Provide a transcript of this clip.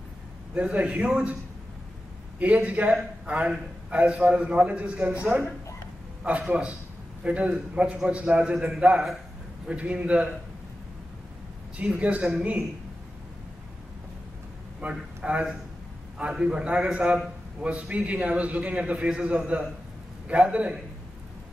There is a huge age gap, and as far as knowledge is concerned, of course, it is much, much larger than that between the chief guest and me. But as R.P. Bhatnagar Sahab was speaking, I was looking at the faces of the gathering.